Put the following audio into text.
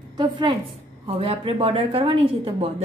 તો ફ્રેન્ડ્સ, હવે આપણે બોર્ડર કરવાની છે, તો બોર્ડર.